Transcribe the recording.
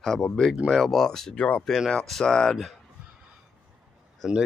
Have a big mailbox to drop in outside. And